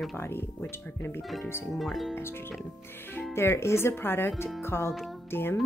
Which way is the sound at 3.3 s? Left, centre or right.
Left.